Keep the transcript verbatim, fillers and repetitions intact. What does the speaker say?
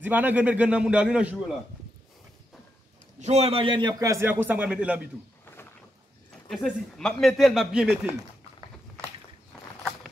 Di pa nan gren met gren nan moun da lui nan jou là. Jean et Marianne y a krasé à cause ça m'a mettre l'ambitou. Et ceci, m'a mette, m'a bien mette.